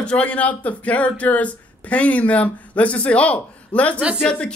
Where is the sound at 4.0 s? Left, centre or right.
Centre.